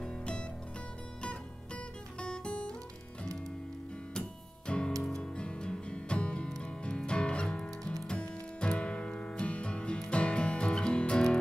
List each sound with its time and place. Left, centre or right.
0.0 s music: centre
2.1 s music: centre
4.6 s music: centre